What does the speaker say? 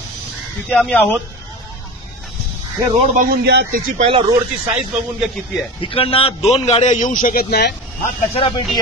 तिथे आम्ही आहोत. हे रोड बघून घ्या, त्याची पहिला रोडची साईज बघून घ्या किती आहे. इकडनं दोन गाड्या येऊ शकत नाही. हा कचरा पेटी.